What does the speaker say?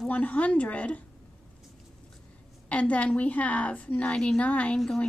100, and then we have 99 going